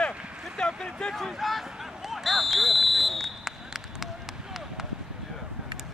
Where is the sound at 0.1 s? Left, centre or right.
Right.